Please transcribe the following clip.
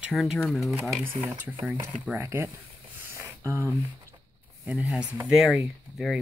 Turn to remove, obviously that's referring to the bracket. And it has very, very